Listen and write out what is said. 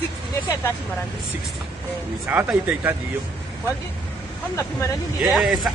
Niwekee 30 mara mbili. 60. Ni sawa, hata itahitaji hiyo. Kwani napima na nini leo?